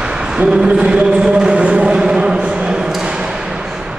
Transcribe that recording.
William Christie goal scorer number 20, Connor Smith.